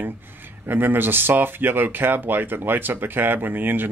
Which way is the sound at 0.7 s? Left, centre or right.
Right.